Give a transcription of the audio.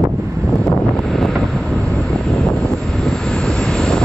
(no speech)